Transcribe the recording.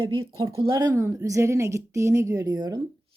Bir korkularının üzerine gittiğini görüyorum.